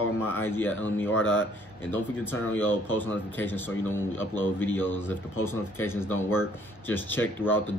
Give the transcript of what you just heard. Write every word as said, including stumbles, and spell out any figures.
Follow my I G at L M E R dot, and don't forget to turn on your post notifications so you know when we upload videos. If the post notifications don't work, just check throughout the